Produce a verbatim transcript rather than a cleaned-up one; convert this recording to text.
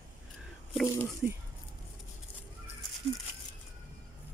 Produce.